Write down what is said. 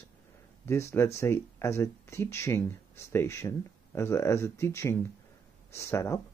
this, let's say, as a teaching station, as a teaching setup.